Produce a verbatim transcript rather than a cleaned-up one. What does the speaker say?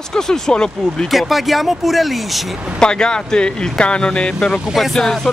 Sul suolo pubblico. Che paghiamo pure l'I C I. Pagate il canone per l'occupazione Esatto. del suolo.